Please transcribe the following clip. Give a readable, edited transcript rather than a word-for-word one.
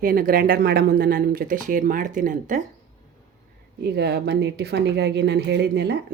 ಏನು ಗ್ರೈಂಡರ್ ಮಾಡೋ ಮುಂದೆ ನಾನು ನಿಮ್ಮ ಜೊತೆ ಶೇರ್ ಮಾಡ್ತೀನಂತ. ಈಗ ಬನ್ನಿ, ಟಿಫನ್ನಿಗಾಗಿ ನಾನು ಹೇಳಿದ್ನೆಲ್ಲ.